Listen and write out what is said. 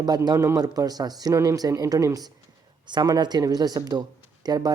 ત્યારબાદ 9 નંબર પર synonyms and antonyms, સમાનાર્થી અને વિરુદ્ધ શબ્દો. ત્યારબાદ.